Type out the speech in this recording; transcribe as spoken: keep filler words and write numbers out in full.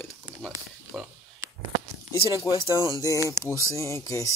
Bueno, hice una encuesta donde puse que